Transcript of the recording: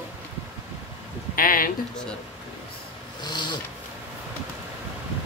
And Sir.